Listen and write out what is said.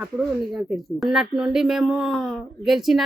అప్పుడు నిజం తెలిసింది. ఉన్నట్టు నుండి మేము గెలిచిన.